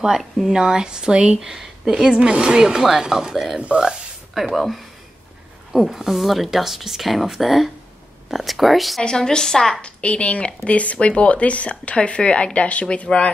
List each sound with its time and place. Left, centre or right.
0.5 s a woman's voice: right
1.4 s a woman's voice: centre
4.3 s speech: centre
9.1 s a woman's voice: centre
9.8 s a woman's voice: left
12.5 s speech: left
13.1 s a woman's voice: centre